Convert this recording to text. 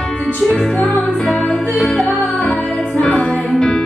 The truth comes out a little at a time.